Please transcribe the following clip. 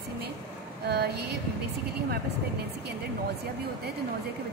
में ये बेसिकली हमारे पास प्रेगनेंसी के अंदर नोजिया भी होता है, तो नोजिया की।